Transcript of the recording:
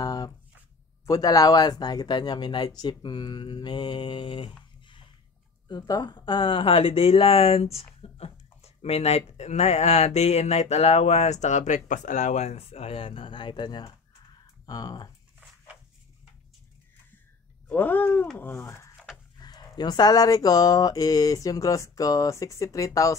Food allowance, nakikita niyo, may night shift, may ano to? Holiday lunch, may day and night allowance, tsaka breakfast allowance. Ayan, nakita niyo. Wow! Yung salary ko is, yung gross ko, 63,000.